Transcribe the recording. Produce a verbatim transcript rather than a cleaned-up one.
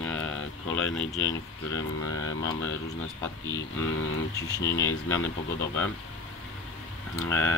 Kolejny dzień, w którym mamy różne spadki ciśnienia i zmiany pogodowe.